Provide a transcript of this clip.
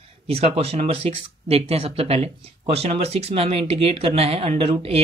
जिसका question number 6 देखते हैं। सबसे पहले क्वेश्चन नंबर 6 में हमें इंटीग्रेट करना है अंडर रूट ए।